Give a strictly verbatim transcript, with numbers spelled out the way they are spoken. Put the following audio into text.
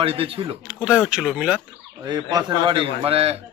বাড়িতে ছিল। কোথায় হচ্ছিল মিলাদ? এই পাশের বাড়ি, মানে।